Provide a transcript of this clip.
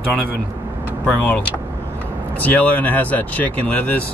Donovan Pro Model. It's yellow and it has that chick in leathers.